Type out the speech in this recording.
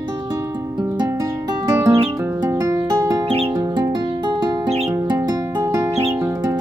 (no speech)